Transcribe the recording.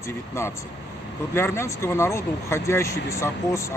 19, то для армянского народа уходящий високос